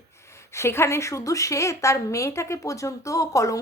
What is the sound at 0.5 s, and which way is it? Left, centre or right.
Speech, left.